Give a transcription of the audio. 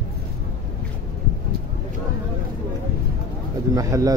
هاد المحلات.